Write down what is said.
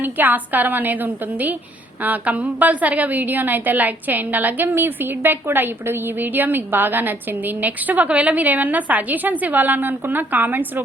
ఆస్కారం అనేది ఉంటుంది. కంపల్సరిగా వీడియోని అయితే లైక్ చేయండి. అలాగే మీ ఫీడ్బ్యాక్ కూడా, ఇప్పుడు ఈ వీడియో మీకు బాగా నచ్చింది, నెక్స్ట్ ఒకవేళ మీరు ఏమన్నా సజెషన్స్ ఇవ్వాలని అనుకున్న కామెంట్స్.